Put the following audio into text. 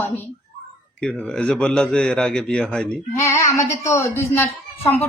আমি। কিভাবে? এই যে বললা যে এর আগে বিয়ে হয়নি। হ্যাঁ, আমাদের তো দুজনার সম্পর্ক।